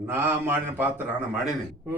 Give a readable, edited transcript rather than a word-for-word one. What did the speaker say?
ನಾ ಮಾಡಿನ ಪಾತ್ರ ನಾ ಮಾಡೇನಿ.